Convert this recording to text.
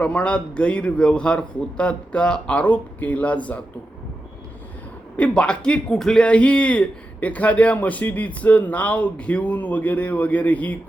प्रमाणात गैरव्यवहार होतात का आरोप केला जातो. मी बाकी कुठल्याही एखाद्या मशिदीचं नाव घेऊन वगैरे वगैरे ही.